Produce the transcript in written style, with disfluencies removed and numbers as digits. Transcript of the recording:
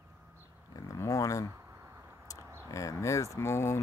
In the morning. And there's the moon.